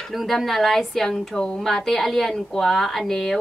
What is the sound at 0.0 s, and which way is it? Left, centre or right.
A woman's voice, centre.